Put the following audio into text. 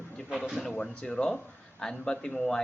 54,010, 53,000.